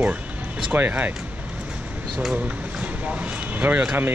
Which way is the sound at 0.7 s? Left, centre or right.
Right.